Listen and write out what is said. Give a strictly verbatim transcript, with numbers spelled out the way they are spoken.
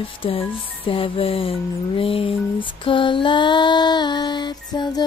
If the seven rings collapse,